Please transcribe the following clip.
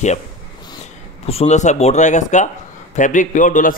आप सुंदर सा बॉर्डर आएगा इसका, फैब्रिक प्योर डोला।